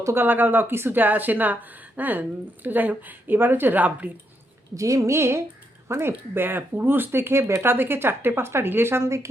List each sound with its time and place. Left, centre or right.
0.0 s speech: right
4.7 s speech: right